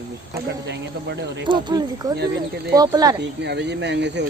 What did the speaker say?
Cut जाएंगे तो बड़े हो रहे पॉपुलर दिखो, ये अभी इनके पॉपुलर ठीक नहीं आ रही, महंगे से।